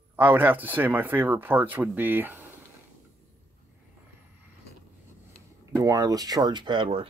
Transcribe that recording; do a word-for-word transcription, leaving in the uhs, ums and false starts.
I would have to say my favorite parts would be the wireless charge pad where